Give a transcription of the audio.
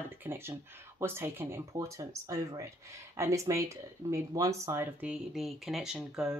Of the connection was taking importance over it, and this made one side of the connection go